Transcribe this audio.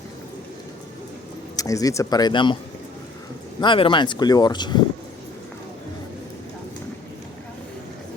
І звідси перейдемо на Вірменську ліворуч.